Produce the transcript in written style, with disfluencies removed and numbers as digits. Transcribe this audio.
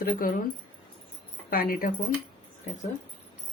करून पाणी टाकून त्याचं.